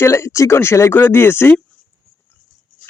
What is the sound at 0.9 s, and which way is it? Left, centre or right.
Speech, left.